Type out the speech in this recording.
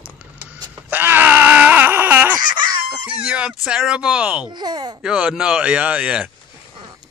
Ah! You're terrible. You're naughty, aren't you?